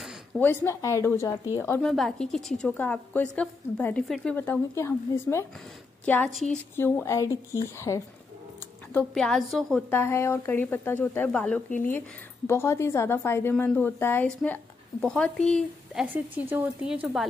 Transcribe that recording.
वो इसमें ऐड हो जाती है। और मैं बाकी की चीज़ों का आपको इसका बेनिफिट भी बताऊंगी कि हमने इसमें क्या चीज़ क्यों ऐड की है। तो प्याज जो होता है और कड़ी पत्ता जो होता है बालों के लिए बहुत ही ज़्यादा फ़ायदेमंद होता है। इसमें बहुत ही ऐसी चीज़ें होती हैं जो बालों